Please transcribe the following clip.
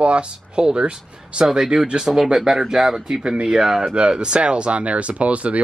Boss holders. So they do just a little bit better job of keeping the saddles on there as opposed to the